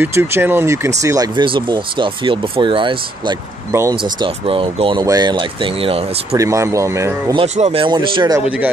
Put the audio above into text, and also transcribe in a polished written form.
YouTube channel and you can see like visible stuff healed before your eyes, like bones and stuff, bro, going away and like thing, you know, it's pretty mind blowing, man. Well, much love, man. I wanted to share that with you guys.